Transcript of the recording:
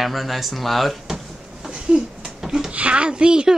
Camera nice and loud. Happy.